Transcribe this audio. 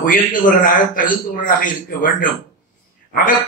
உயர்ந்தவர்களாக தகுந்தவர்களாக இருக்க வேண்டும். அதற்கு